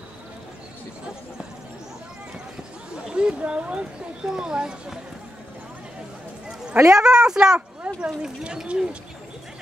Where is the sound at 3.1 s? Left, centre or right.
Centre.